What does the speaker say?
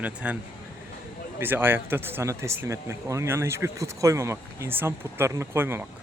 Yöneten, bizi ayakta tutanı teslim etmek. Onun yanına hiçbir put koymamak, insan putlarını koymamak.